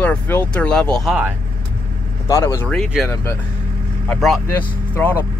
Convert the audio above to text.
Filter level high. I thought it was regenning, but I brought this throttle